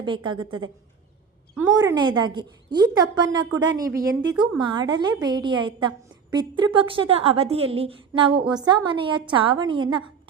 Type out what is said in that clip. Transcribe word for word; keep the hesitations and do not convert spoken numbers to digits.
ಬೇಕಾಗುತ್ತದೆ. ಮೂರನೆಯದಾಗಿ, ಈ ತಪ್ಪನ್ನು ಕೂಡ ನೀವು ಎಂದಿಗೂ ಮಾಡಲೇಬೇಡಿ ಆಯಿತಾ. ಪಿತೃಪಕ್ಷದ ಅವಧಿಯಲ್ಲಿ ನಾವು ಹೊಸ ಮನೆಯ ಚಾವಣಿಯನ್ನು.